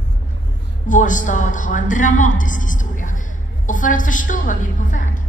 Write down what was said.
Vår stad har en dramatisk historia och för att förstå var vi är på väg.